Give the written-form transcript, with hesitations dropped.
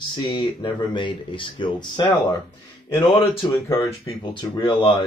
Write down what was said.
Sea never made a skilled sailor. In order to encourage people to realize